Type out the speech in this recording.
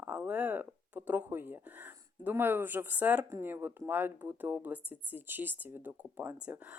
Але потроху є. Думаю, вже в серпні от мають бути області ці чисті від окупантів.